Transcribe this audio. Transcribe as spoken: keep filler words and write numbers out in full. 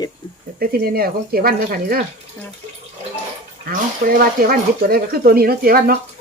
แต่ที่แน่ๆของเจวันเด้อค่ะนี่เด้อ เอาผู้ใดว่าเจวันหยิบตัวใดก็คือตัวนี้เนาะเจวันเนาะ